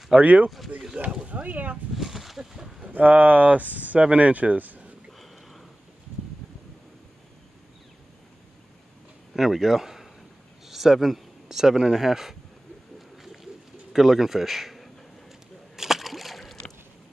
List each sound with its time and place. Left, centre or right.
0.2 s speech: right
2.0 s a sound: centre
2.9 s speech: right
9.3 s speech: centre
13.2 s bird: centre
13.9 s speech: centre
15.7 s splash: centre